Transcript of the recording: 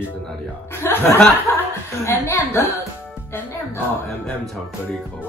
在哪里啊？ MM 的 MM 的。哦，MM 巧克力口。